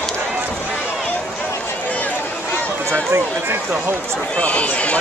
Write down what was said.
Because I think the Holts are probably like.